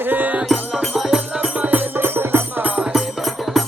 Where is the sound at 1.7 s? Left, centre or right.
Right.